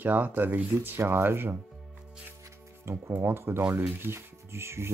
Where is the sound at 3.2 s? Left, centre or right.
Right.